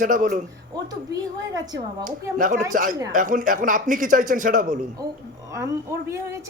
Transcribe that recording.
সেটা বলুন। ওর তো বিয়ে হয়ে গেছে বাবা, ওকে আমি না, এখন চাইছি না। এখন এখন আপনি কি চাইছেন সেটা বলুন। ওর বিয়ে হয়ে গেছে।